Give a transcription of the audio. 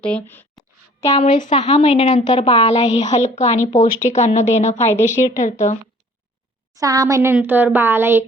त्यामुळे 6 महिन्यानंतर बाळाला हे हलकं आणि पौष्टिक अन्न देणं फायदेशीर ठरतं. 6 महिन्यानंतर बाळाला एक.